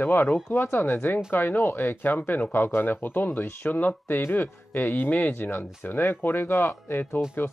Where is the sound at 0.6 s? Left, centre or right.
Left.